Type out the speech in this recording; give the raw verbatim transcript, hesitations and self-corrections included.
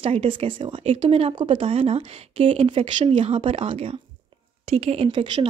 कैसे हुआ? एक तो मैंने आपको बताया ना कि इन्फेक्शन यहाँ पर आ गया, ठीक है, इन्फेक्शन।